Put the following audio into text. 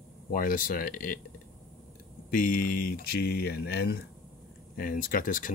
Wireless B, G, and N, and it's got this